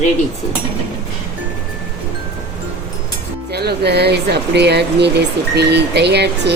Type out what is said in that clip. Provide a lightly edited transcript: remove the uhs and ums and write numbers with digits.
Ready છે. ચાલો guys, આપણી આજની રેસીપી તૈયાર છે.